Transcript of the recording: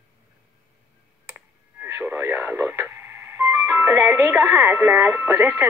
Műsorajánlat. Vendég a háznál. Az.